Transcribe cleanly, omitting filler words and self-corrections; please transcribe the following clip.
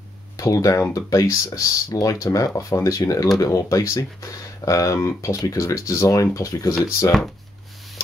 Pull down the bass a slight amount. I find this unit a little bit more bassy, possibly because of its design, possibly because it's